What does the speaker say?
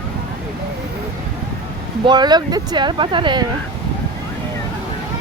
বড় লোকদের চেয়ার পাতা রে।